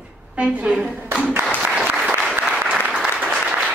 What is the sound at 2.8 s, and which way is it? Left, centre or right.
Applause, centre.